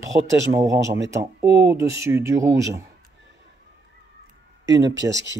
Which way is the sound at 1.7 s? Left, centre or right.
Centre.